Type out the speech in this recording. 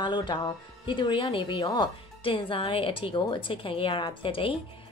လို့တောင်ပြည်သူတွေကနေပြီးတော့တင်စားတဲ့အထီကိုအချစ်ခံခဲ့ရတာဖြစ်တယ်။